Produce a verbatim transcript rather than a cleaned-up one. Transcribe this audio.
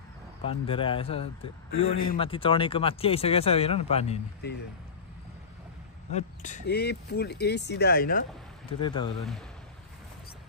पानी धेरै आएछ। त्यो- यो नि माथि चढेको माथि आइसकेको छ, हेर न पानी नि। त्यही त। हट। ए पुल यही सिधा होइन? त्यतै त हो त नि।